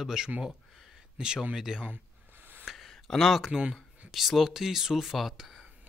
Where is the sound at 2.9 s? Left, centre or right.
Centre.